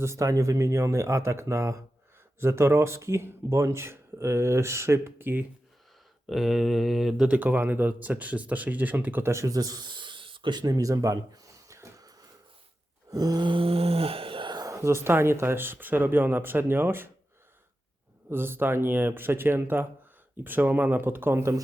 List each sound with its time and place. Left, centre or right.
0.0 s speech: right
6.2 s speech: centre
7.3 s speech: right
9.2 s speech: right
9.6 s speech: right
10.4 s a sound: right
13.1 s a sound: right
14.7 s speech: right
18.3 s speech: right